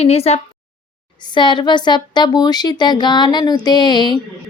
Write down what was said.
సర్వసప్తభూషిత గాననుతే.